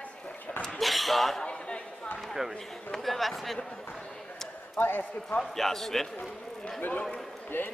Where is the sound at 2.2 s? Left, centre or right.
Centre.